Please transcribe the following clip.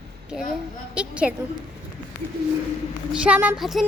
Gelin. İlk kedim. Şu an ben pateni.